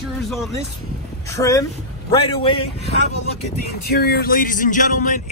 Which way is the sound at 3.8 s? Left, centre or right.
Left.